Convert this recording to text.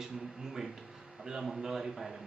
Movement आपल्याला मंगळवारी पाहायला.